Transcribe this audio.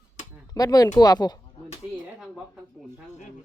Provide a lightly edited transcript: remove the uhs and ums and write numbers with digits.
เบิดหมื่นกว่าผู้ 14,000 ได้ทั้งบล็อกทั้งปูนทั้ง